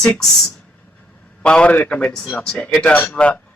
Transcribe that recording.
6 পাওয়ারের একটা মেডিসিন আছে, এটা আপনারা